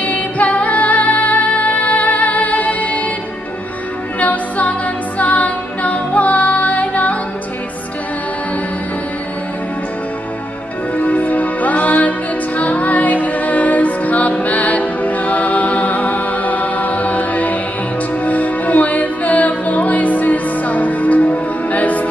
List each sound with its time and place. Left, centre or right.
0.0 s music: left
4.2 s music: left
11.0 s music: left